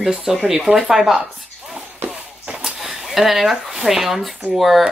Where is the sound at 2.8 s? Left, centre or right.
Centre.